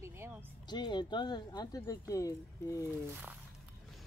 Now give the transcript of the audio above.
Videos. Sí, entonces antes de que